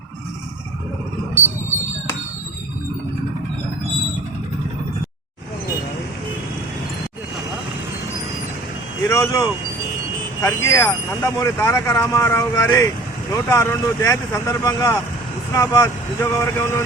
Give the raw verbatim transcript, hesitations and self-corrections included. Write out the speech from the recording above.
ఈరోజు స్వర్గీయ నందమూరి తారక రామారావు గారి నూట రెండు జయంతి సందర్భంగా హుస్నాబాద్ నియోజకవర్గంలోని.